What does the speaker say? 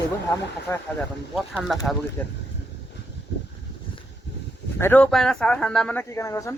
এইবোৰ হাঁহ মোক সঁচাই খাই যায়, বৰ ঠাণ্ডা চাহবোৰ এতিয়া। সেইটো উপায় নাই, চাহ ঠাণ্ডা মানে কি কাৰণে কচোন।